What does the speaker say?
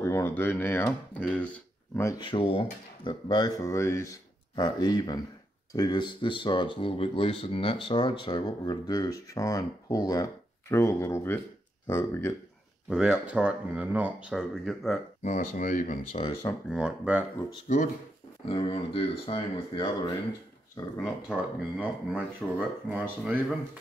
What we want to do now is make sure that both of these are even. See, this side's a little bit looser than that side, so what we're going to do is try and pull that through a little bit so that we get, without tightening the knot, so that we get that nice and even. So something like that looks good. And then we want to do the same with the other end so that we're not tightening the knot, and make sure that's nice and even.